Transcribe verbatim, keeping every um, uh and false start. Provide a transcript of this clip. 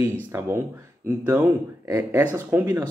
Tá bom? Então, é, essas combinações